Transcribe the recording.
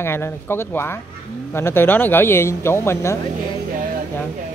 Ngày là có kết quả. Và nó từ đó nó gửi về chỗ mình nữa. Dạ.